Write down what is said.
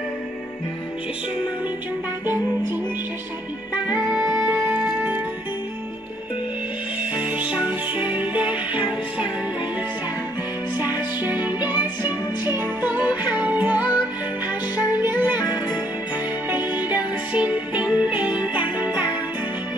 学学猫咪睁大眼睛，甩甩尾巴。上弦月好想微笑，下弦月心情不好，我爬上月亮，北斗星叮叮当当。